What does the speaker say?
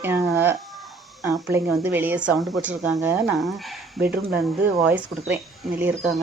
பிள்ளைங்க வந்து வெளியே சவுண்டு போட்டிருக்காங்க. நான் பெட்ரூம்லேருந்து வாய்ஸ் கொடுக்குறேன். வெளியே இருக்காங்க.